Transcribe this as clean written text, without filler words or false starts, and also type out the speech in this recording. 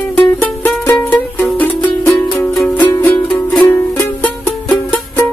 (no speech)